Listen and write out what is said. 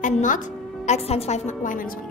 and not x times 5y minus 1.